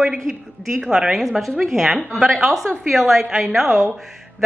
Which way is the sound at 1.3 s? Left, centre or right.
Centre.